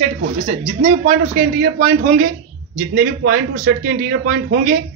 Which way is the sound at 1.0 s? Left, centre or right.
Right.